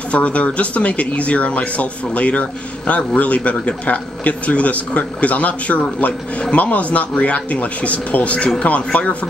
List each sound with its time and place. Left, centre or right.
0.1 s a man's voice: left